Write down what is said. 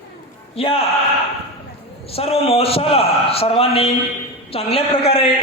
या सर्व महोत्सवाला सर्वांनी चांगल्या प्रकारे.